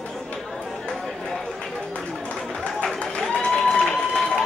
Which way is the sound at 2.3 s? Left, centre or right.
Centre.